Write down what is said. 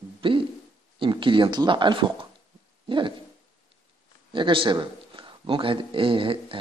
B يمكن لي نطلع الفوق، ياك؟ ياك الشباب؟ Donc هاد.